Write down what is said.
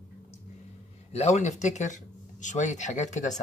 الأول نفتكر شوية حاجات كده.